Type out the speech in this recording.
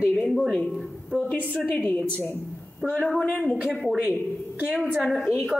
দেবেন বলে প্রতিশ্রুতি দিয়েছেন। প্রলোভনের মুখে পড়ে কেউ যেন এই